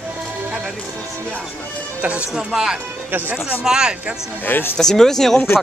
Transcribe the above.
Kanalisation. Das ist normal. Das ist ganz normal, ganz normal. Echt? Dass die Mösen hier rumkacken.